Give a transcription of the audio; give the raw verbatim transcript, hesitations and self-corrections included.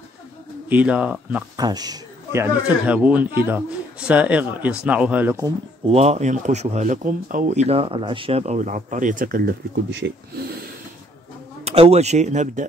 إلى نقاش، يعني تذهبون إلى سائغ يصنعها لكم وينقشها لكم، أو إلى العشاب أو العطار يتكلف بكل شيء. أول شيء نبدأ.